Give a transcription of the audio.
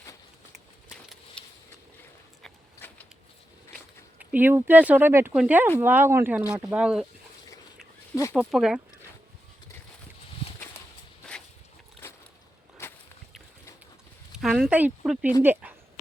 ఈ ఉప్పేసి ఉడకబెట్టుకుంటే బాగుంటాయి అన్నమాట, బాగా ఉప్పుగా. అంతా ఇప్పుడు పిందే.